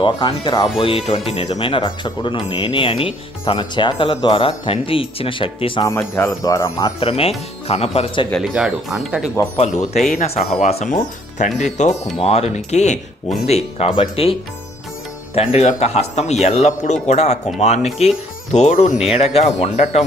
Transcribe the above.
లోకానికి రాబోయేటువంటి నిజమైన రక్షకుడును నేనే అని తన చేతల ద్వారా, తండ్రి ఇచ్చిన శక్తి సామర్థ్యాల ద్వారా మాత్రమే కనపరచగలిగాడు. అంతటి గొప్ప లోతైన సహవాసము తండ్రితో కుమారునికి ఉంది. కాబట్టి తండ్రి యొక్క హస్తం ఎల్లప్పుడూ కూడా ఆ కుమారునికి తోడు నీడగా ఉండటం.